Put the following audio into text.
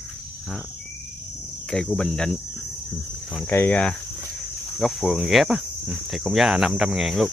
Đó. Cây của Bình Định. Còn cây gốc vườn ghép á, thì cũng giá là 500.000 luôn.